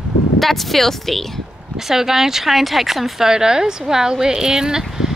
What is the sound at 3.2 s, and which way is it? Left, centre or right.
A woman's voice, right.